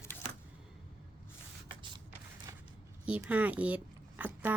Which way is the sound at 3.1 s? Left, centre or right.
Centre.